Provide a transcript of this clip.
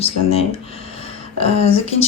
Після неї. Закінчила.